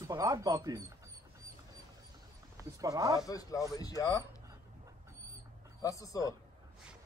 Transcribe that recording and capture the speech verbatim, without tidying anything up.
Du parat, Martin? Bist du parat? Warte, ich glaube, ich ja. Passt es so?